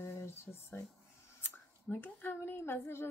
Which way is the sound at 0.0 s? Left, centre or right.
Left.